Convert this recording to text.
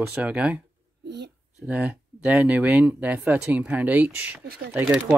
Or so ago. Yeah. So they're new in. They're £13 each. They go quite.